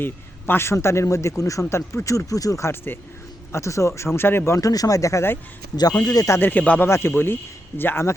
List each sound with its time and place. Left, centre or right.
0.0 s a man's voice: left
2.6 s a man's voice: left
3.5 s speech: left
6.3 s speech: left
6.8 s a man's voice: left